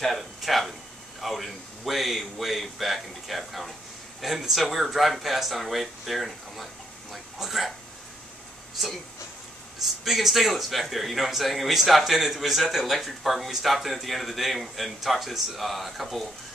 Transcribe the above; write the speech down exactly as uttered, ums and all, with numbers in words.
Cabin. Cabin out in way, way back in DeKalb County. And so we were driving past on our way there, and I'm like, I'm like, holy crap, something it's big and stainless back there, you know what I'm saying? And we stopped in, it was at the electric department, we stopped in at the end of the day and, and talked to this uh, couple.